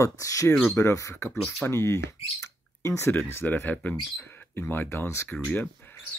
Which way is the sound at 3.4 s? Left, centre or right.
Left.